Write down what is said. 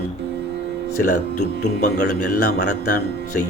சில துன்பங்களும் எல்லாம் வரத்தான் செய்யும்.